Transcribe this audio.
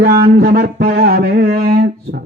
సమర్పయామి.